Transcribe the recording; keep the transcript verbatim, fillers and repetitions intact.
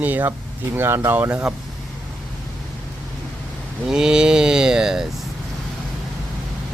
นี่ครับทีมงานเรานะครับ นี่